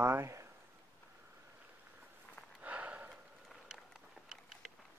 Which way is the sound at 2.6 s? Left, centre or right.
Right.